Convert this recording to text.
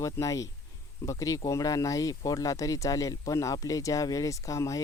नाही. बकरी कोंबडा नाही फोडला तरी चालेल, पण आपले ज्या वेळेस काम आहे.